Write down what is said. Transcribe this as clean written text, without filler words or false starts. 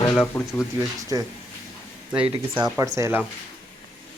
எல்லாம் பிடிச்சி ஊற்றி வச்சுட்டு நைட்டுக்கு சாப்பாடு செய்யலாம்.